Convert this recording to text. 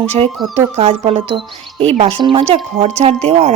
সংসারে কত কাজ বলো তো, এই বাসন মাজা, ঘর ঝাড় দেওয়া।